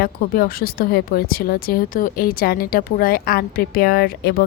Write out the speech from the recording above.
খুবই অসুস্থ হয়ে পড়েছিল, যেহেতু এই জার্নিটা পুরাই আনপ্রিপেয়ার্ড এবং।